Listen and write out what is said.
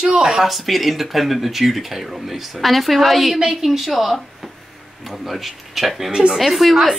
There has to be an independent adjudicator on these things. And if we were, How are you making sure? I don't know, just checking. If we were.